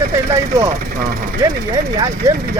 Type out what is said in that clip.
ಇಲ್ಲ ಇದು. ಏನ್ ಏನ್ ಏನ್?